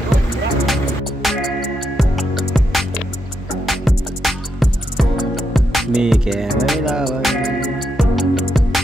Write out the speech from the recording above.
මේ කෑම වෙලාවයි.